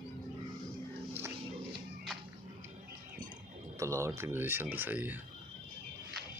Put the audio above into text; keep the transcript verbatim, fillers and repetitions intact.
Plot की position तो सही है।